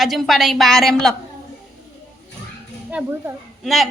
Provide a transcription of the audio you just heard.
બાજુમાં પાડ, અહીં 12 એમ લખ. ના.